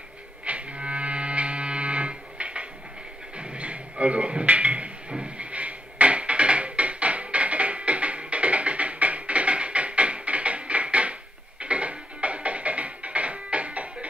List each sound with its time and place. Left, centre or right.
0.5 s music: right